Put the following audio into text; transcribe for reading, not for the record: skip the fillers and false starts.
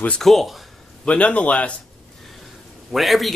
Was cool. But nonetheless, whenever you